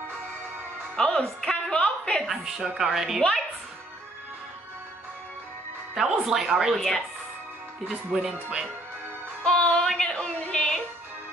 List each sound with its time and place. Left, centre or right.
0.9 s music: centre
2.2 s a woman's voice: centre
5.9 s a woman's voice: centre
6.7 s speech: centre
7.9 s a woman's voice: centre
9.4 s music: centre
9.8 s a sound: centre
10.4 s music: centre